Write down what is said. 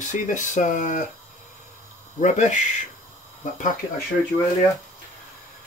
See this rubbish, that packet I showed you earlier?